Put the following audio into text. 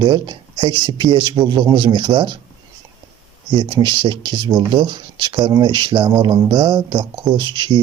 4 eksi pH bulduğumuz miktar 78 bulduk. Çıkarma işlemi olunda 9, 2.